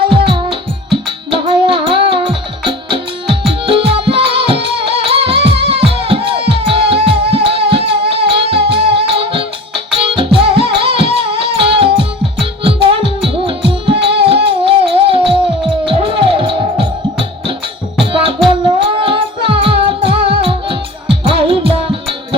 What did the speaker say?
মায়া দিয়া রে। বন্ধু রে, পাগল বানা আইলা।